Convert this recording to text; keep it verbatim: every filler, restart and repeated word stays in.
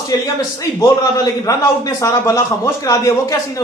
Australia में सही बोल रहा था, लेकिन रन आउट ने सारा बल्ला खामोश करा दिया। वो क्या सीन है?